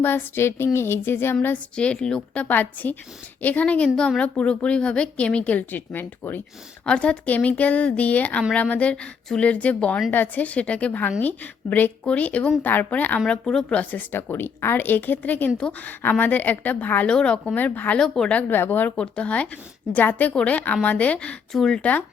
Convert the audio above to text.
বা স্ট্রেটনিংয়ে এই যে যে আমরা স্ট্রেট লুকটা পাচ্ছি, এখানে কিন্তু আমরা পুরোপুরিভাবে কেমিক্যাল ট্রিটমেন্ট করি। অর্থাৎ কেমিক্যাল দিয়ে আমরা আমাদের চুলের যে বন্ড আছে সেটাকে ভাঙি, ব্রেক করি এবং তারপরে আমরা পুরো প্রসেসটা করি। আর এক্ষেত্রে কিন্তু আমাদের একটা ভালো রকমের ভালো প্রোডাক্ট ব্যবহার করতে হয়, যাতে করে আমাদের চুলটা।